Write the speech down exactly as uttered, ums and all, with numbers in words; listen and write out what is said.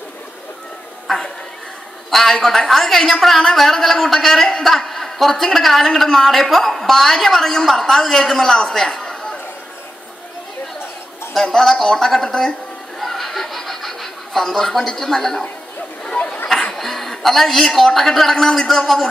ആ ആയിക്കോട്ടെ. അത് കഴിഞ്ഞപ്പോഴാണ് വേറെ ചില കൂട്ടക്കാര് എന്താ കുറച്ചും കൂടെ കാലം ഇങ്ങോട്ട് മാറിയപ്പോ ഭാര്യ പറയും ഭർത്താവ് കേൾക്കുന്നുള്ള അവസ്ഥയാണ്. എന്താ അതാ കോട്ടൊക്കെ ഇട്ടിട്ട് സന്തോഷ് പണ്ഡിറ്റൊന്നല്ലല്ലോ. അല്ല, ഈ കോട്ടക്കെട്ട് കിടക്കണ ഇത് ഇപ്പൊ.